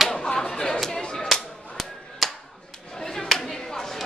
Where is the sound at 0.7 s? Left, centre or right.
Centre.